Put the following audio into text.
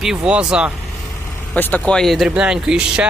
Пів воза ось такої дрібненької ще.